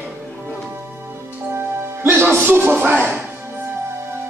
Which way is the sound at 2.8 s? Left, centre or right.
Right.